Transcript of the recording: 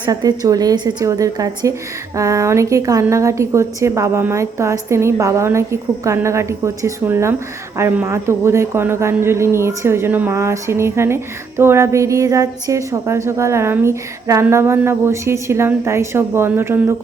সাথে চলে এসেছে ওদের কাছে। অনেকে কান্নাকাটি করছে, বাবা মায়ের তো আসতে নেই, বাবাও নাকি খুব কান্নাকাটি করছে শুনলাম। আর মা তো বোধহয় কনকাঞ্জলি নিয়েছে, ওই জন্য মা আসেনি এখানে। তো ওরা বেরিয়ে যাচ্ছে সকাল সকাল, আর আমি রান্না বান্না বসিয়েছিলাম, তাই সব বন্ধ টন্ধ।